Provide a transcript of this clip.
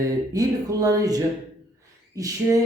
İyi bir kullanıcı işine.